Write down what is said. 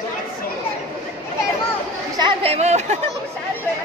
مش عارفه يا ماما، مش عارفه.